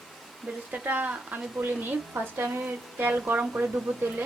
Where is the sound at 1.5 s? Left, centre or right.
Right.